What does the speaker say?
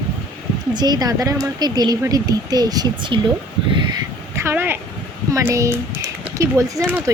যেই দাদারা আমাকে ডেলিভারি দিতে এসেছিল, তারা মানে কি বলছে জানো তো?